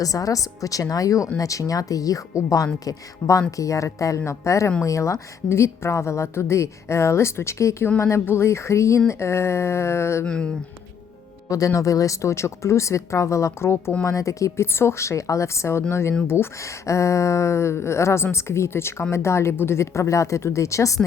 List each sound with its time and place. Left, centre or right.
0.0 s a woman's voice: left
10.2 s speech: centre
11.4 s speech: left
14.0 s a woman's voice: left
16.8 s a woman's voice: left